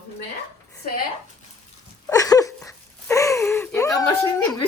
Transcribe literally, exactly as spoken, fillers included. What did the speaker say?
Не це. Яка машині.